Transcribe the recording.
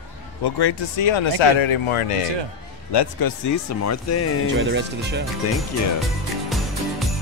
Well, great to see you on a Saturday morning. You too. Let's go see some more things. Enjoy the rest of the show. Thank you.